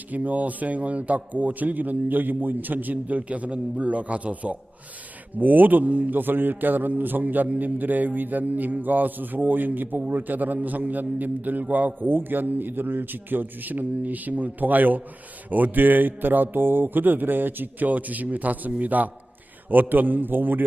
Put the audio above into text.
지키며 수행을 닦고 즐기는 여기 모인 천신들께서는 물러가소서. 모든 것을 깨달은 성자님들의 위대한 힘과 스스로 연기법을 깨달은 성자님들과 고귀한 이들을 지켜주시는 힘을 통하여 어디에 있더라도 그대들의 지켜주심이 닿습니다. 어떤 보물이.